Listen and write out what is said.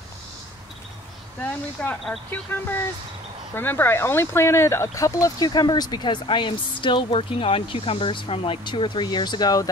Then we've got our cucumbers. Remember, I only planted a couple of cucumbers because I am still working on cucumbers from like 2 or 3 years ago.